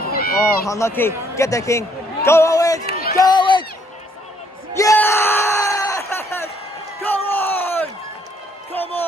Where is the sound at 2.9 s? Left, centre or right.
Left.